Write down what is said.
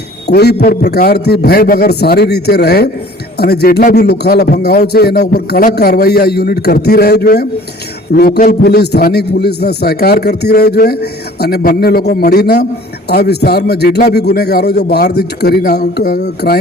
કોઈ પણ પ્રકારથી ભય વગર સારી રીતે રહે અને જેટલા બી લુખ્ખા લફંગાઓ છે એના ઉપર કડક કાર્યવાહી આ યુનિટ કરતી રહે જોઈએ. લોકલ પોલીસ સ્થાનિક પોલીસના સહકાર કરતી રહે જોઈએ અને બંને લોકો મળીને આ વિસ્તારમાં જેટલા બી ગુનેગારો જો બહારથી કરીને ક્રાઇમ.